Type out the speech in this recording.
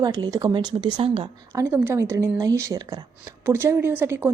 वाटले तर कमेंट्समध्ये सांगा आणि तुमच्या मैत्रिणींनाही शेअर करा. पुढच्या व्हिडिओसाठी कोण.